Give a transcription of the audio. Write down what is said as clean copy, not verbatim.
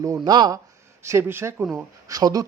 না, সে বিষয়ে কোনো সদুত্তর।